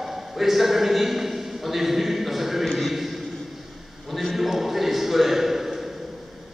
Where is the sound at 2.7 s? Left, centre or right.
Centre.